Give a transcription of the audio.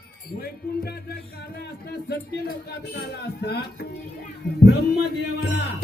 वैकुंठात जर काला असता, सत्यलोकात काला असता, ब्रह्मदेवाला.